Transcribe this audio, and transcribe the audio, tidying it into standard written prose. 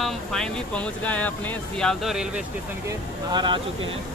हम फाइनली पहुंच गए हैं अपने सियालदह रेलवे स्टेशन के बाहर आ चुके हैं।